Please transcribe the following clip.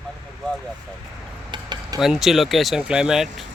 మంచి location, climate.